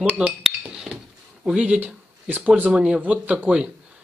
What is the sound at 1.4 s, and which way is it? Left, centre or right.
Speech, right.